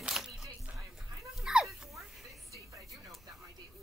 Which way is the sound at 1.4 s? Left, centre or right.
Centre.